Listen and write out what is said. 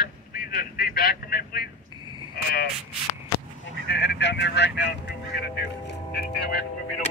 Please stay back from it, please. We'll be headed down there right now and see what we gotta do. Just stay away from it. We don't.